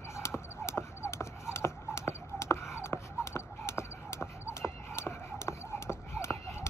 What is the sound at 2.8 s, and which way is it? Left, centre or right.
Music, left.